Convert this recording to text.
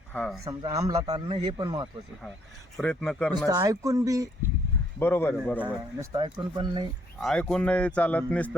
समजा अंमलात आणणं हे पण महत्वाचं आहे. प्रयत्न करणं. नुसतं ऐकून बी बरोबर आहे, बरोबर. नुसतं ऐकून पण नाही. ऐकून नाही चालत नुसतं.